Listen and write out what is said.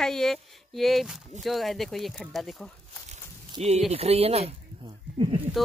ये जो है देखो, ये खड्डा देखो, ये दिख रही है ना। तो।